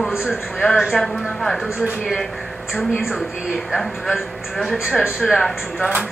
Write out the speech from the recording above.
是主要的加工的话，都是些成品手机，然后主要是测试啊、组装。